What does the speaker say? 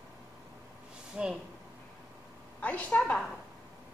Sim. Aí está a Bárbara.